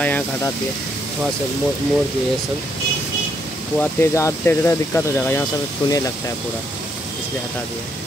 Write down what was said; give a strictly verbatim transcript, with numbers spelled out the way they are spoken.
यहाँ का हटा दिए, थोड़ा सा मोड़ दिए ये सब। पूरा तेज आते ज़्यादा दिक्कत हो जाएगा, यहाँ सब छूने लगता है पूरा, इसलिए हटा दिए।